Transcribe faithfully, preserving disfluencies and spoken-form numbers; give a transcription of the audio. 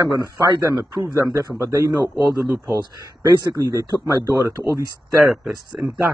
I'm going to fight them and prove them different, but they know all the loopholes. Basically, they took my daughter to all these therapists and doctors.